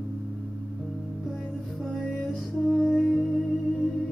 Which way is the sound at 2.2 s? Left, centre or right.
Centre.